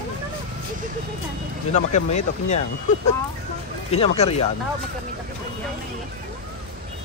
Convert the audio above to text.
Dia nak makan mi atau kenyang? Kenyang makan rian. Tahu makan mi tapi kenyang ni.